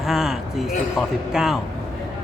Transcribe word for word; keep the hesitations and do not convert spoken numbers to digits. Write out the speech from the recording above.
ห้า สี่สิบขอบสิบเก้า